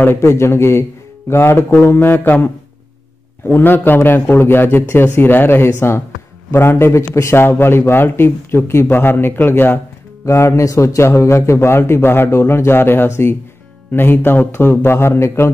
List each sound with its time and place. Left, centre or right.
0.0 s a man's voice: left